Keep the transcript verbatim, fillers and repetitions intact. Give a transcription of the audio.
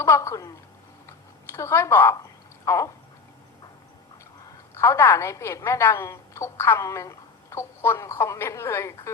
บอกขึ้น คือค่อยบอก อ๋อ เขาด่าในเพจแม่ดังทุกคำทุกคนคอมเมนต์เลยคือ